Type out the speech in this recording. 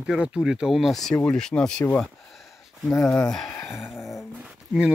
Температуре-то у нас всего лишь навсего минус.